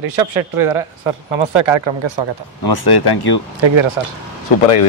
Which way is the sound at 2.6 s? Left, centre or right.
Left.